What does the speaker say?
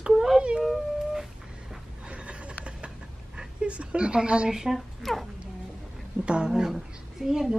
Crying. Mukhang ano siya. Ang taray. Si Ian.